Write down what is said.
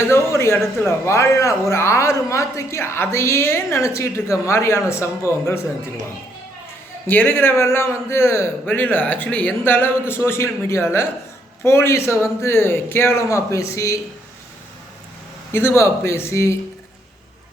ஏதோ ஒரு இடத்துல வாழ்னா ஒரு 6 மாதத்துக்கு அதையே நினச்சிக்கிட்டு இருக்க மாதிரியான சம்பவங்கள் செஞ்சிருவாங்க. இங்கே இருக்கிறவெல்லாம் வந்து வெளியில் ஆக்சுவலி எந்த அளவுக்கு சோசியல் மீடியாவில் போலீஸை வந்து கேவலமாக பேசி இதுவாக பேசி.